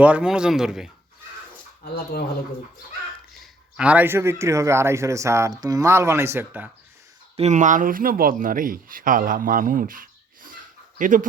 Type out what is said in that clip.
10 মণ ওজন ধরবে। আল্লাহ তোমার ভালো করুক। 250 বিক্রি হবে, 250 রে স্যার। তুমি মাল বানাইছো একটা, তুমি মানুষ না বদনা রে শালা মানুষ। এ তো।